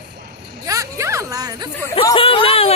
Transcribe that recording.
Y'all lying. That's what. I'm not.